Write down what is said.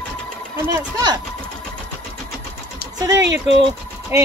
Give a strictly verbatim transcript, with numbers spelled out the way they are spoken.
And that's that. So there you go.